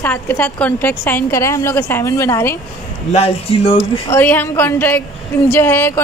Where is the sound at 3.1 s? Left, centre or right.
Left.